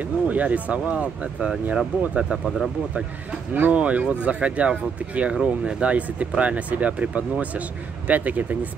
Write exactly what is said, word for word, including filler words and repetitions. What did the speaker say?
Ну, я рисовал, это не работа, это подработок. Но и вот заходя в вот такие огромные, да, если ты правильно себя преподносишь, опять-таки это не.